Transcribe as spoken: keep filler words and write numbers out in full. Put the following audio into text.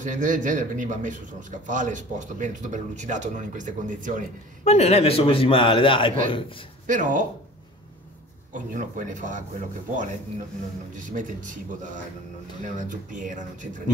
Niente del genere, veniva messo su uno scaffale, esposto bene, tutto bello lucidato, non in queste condizioni. Ma non è messo così male, dai. Poi. Eh, però ognuno poi ne fa quello che vuole, non, non, non ci si mette il cibo, da, non, non è una zuppiera, non c'entra niente.